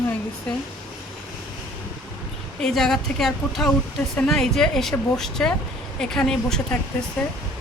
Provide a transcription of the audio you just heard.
হয়ে গেছে। এই জায়গা থেকে আর কোথাও উঠতেছে না, এই যে এসে বসছে, এখানেই বসে থাকতেছে।